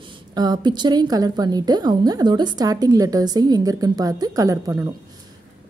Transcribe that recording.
பிக்சரையும் colour பண்ணிவிட்டு அவங்க அதோட ஸ்டார்டிங் லெட்டர்ஸையும் எங்கே இருக்குன்னு பார்த்து கலர் பண்ணணும்.